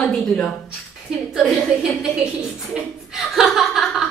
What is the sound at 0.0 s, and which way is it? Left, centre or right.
A woman's voice, centre.